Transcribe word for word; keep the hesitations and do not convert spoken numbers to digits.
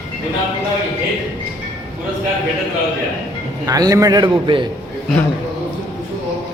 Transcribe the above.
पुन्हा पुन्हा हेच पुरस्कार भेटत राहू द्या. Unlimited buffet.